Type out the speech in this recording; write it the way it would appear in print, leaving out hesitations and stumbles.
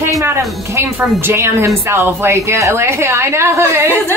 Came from jam himself. Like I know.